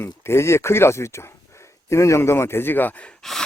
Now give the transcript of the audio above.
대지의 크기를 알 수 있죠. 이런 정도면 대지가.